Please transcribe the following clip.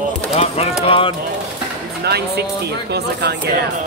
Oh, runner's gone. It's 960, of course I can't get out.